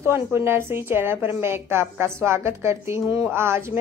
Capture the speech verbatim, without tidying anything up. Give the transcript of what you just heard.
तो अन्नपूर्णा रसोई चैनल पर मैं एकता आपका स्वागत करती हूँ। आज मैं।